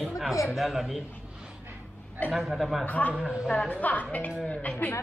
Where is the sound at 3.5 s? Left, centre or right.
Left.